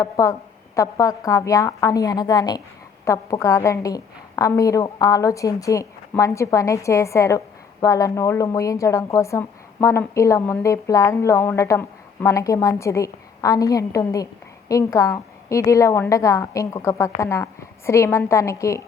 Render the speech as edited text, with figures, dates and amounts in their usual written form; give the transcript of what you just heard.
తప్ప కావ్య అని అనగానే, తప్పు కాదండి, మీరు ఆలోచించి మంచి పనే చేశారు. వాళ్ళ నోళ్ళు మూయించడం కోసం మనం ఇలా ముందే ప్లాన్లో ఉండటం మనకే మంచిది అని అంటుంది. ఇంకా ఇదిలా ఉండగా ఇంకొక పక్కన శ్రీమంతానికి.